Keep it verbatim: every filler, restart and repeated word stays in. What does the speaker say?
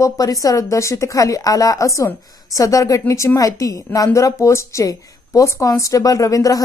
व परिसर दहशतीखाली आला असून सदर घटनेची माहिती नांदुरा पोस्टचे पोस्ट कॉन्स्टेबल रवींद्र.